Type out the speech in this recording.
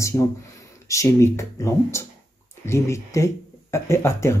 Chimique lente, limitée et à terme.